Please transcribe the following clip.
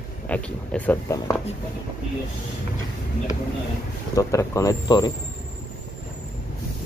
Aquí, exactamente. Estos tres conectores.